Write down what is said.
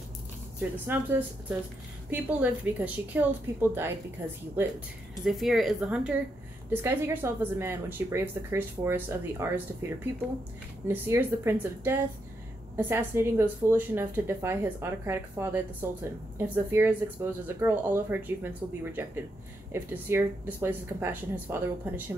Through the synopsis, it says, people lived because she killed, people died because he lived. Zaphira is the hunter, disguising herself as a man when she braves the cursed forest of the Ars to feed her people. Nasir is the prince of death, assassinating those foolish enough to defy his autocratic father, the Sultan. If Zaphira is exposed as a girl, all of her achievements will be rejected. If Nasir displays his compassion, his father will punish him.